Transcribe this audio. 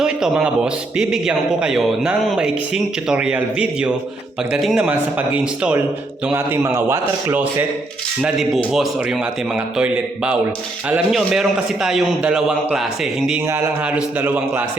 So ito mga boss, bibigyan ko kayo ng maiksing tutorial video pagdating naman sa pag-install ng ating mga water closet na dibuhos or yung ating mga toilet bowl. Alam nyo, meron kasi tayong dalawang klase, hindi nga lang halos dalawang klase.